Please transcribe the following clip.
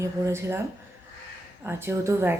পড়েছিলাম। আর যেহেতু।